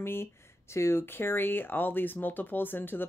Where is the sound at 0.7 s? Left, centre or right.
Left.